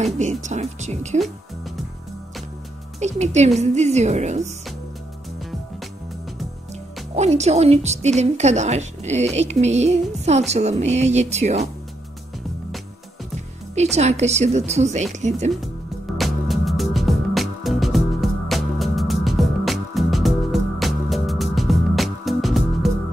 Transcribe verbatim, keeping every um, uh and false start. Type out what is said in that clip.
Bir tarif çünkü. Ekmeklerimizi diziyoruz. on iki on üç dilim kadar ekmeği salçalamaya yetiyor. Bir çay kaşığı da tuz ekledim.